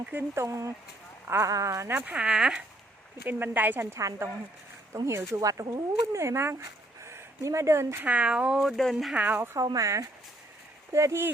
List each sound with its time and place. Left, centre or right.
0.0 s speech: right
0.4 s speech: right
2.1 s speech: centre
3.2 s speech: right
8.0 s speech: centre
8.5 s speech: centre
9.1 s speech: right
9.7 s speech: right